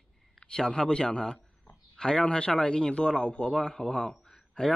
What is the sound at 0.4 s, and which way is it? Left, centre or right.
A man's voice, centre.